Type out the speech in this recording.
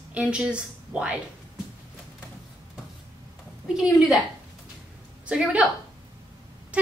inches wide. We can even do that. So here we go.